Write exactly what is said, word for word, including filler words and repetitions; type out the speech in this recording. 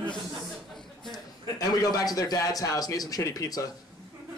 And we go back to their dad's house and eat some shitty pizza.